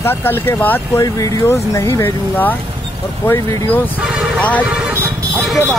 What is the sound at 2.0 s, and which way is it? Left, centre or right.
Speech, left.